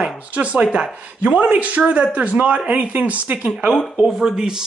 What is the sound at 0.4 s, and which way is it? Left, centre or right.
Speech, right.